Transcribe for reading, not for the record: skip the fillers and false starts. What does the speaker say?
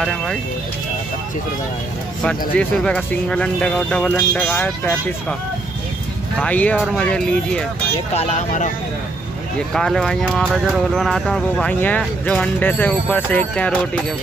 रहे हैं भाई। 25 रुपये का। 25 रुपये का सिंगल अंडे का और डबल अंडे का है 35 का। खाइए और मज़े लीजिए। ये काला हमारा, ये काले भाई हमारा जो रोल बनाते हैं वो भाई हैं जो अंडे से ऊपर सेकते हैं रोटी के।